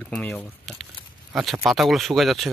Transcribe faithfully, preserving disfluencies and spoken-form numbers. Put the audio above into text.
এরকমই অবস্থা। আচ্ছা, পাতাগুলো শুকায় যাচ্ছে।